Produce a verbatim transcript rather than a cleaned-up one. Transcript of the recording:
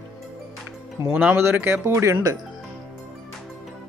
മൂന്നാമതൊരു കേപ്പ് കൂടിയുണ്ട്.